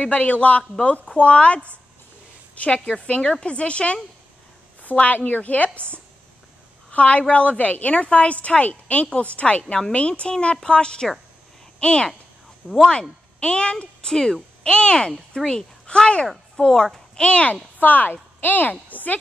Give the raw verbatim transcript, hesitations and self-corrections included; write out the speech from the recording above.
Everybody lock both quads. Check your finger position. Flatten your hips. High releve. Inner thighs tight, ankles tight. Now maintain that posture. And one, and two, and three, higher, four, and five, and six.